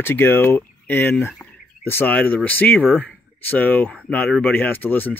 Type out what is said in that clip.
To go in the side of the receiver, so not everybody has to listen.